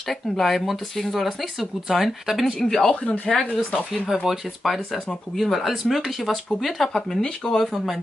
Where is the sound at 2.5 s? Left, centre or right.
Centre.